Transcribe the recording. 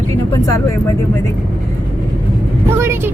पिणं पण चालू आहे मध्ये मध्ये.